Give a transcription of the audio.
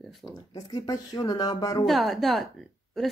Слово. Раскрепощенно, наоборот. Да.